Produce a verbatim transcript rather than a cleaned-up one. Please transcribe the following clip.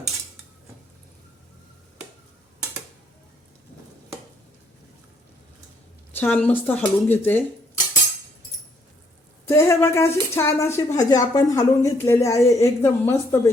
छान मस्त हलवून घेते. ते हे बघा, अशी छान अशी भाजी आपण हलवून घेतलेली आहे एकदम मस्त.